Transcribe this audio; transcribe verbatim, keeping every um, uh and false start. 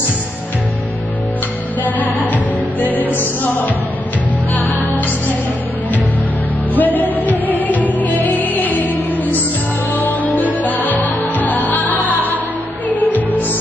That this song I sing with me. So goodbye.